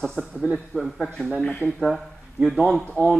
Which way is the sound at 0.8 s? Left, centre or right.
Centre.